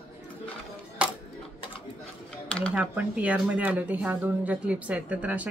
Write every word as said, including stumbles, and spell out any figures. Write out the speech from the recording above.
आणि ह्या पण पी आरमध्ये आले होते. ह्या दोन ज्या क्लिप्स आहेत तर अशा.